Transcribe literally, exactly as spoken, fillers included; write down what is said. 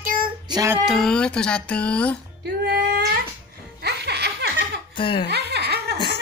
Satu, tuh satu. Dua. Tuh.